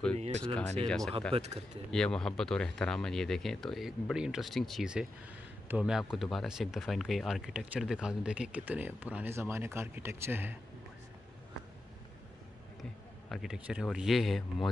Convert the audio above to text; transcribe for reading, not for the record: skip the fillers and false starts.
कोई कुछ कहा नहीं जा सकता। मोहब्बत करते हैं। ये मोहब्बत और एहतराम। ये देखें तो एक बड़ी इंटरेस्टिंग चीज़ है। तो मैं आपको दोबारा से एक दफ़ा इनका ये आर्किटेक्चर दिखा दूँ। देखें कितने पुराने ज़माने का आर्किटेक्चर है, आर्किटेक्चर है। और ये है।